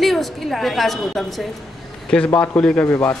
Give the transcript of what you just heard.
उसकी विकास गौतम से। किस बात को लेकर विवाद?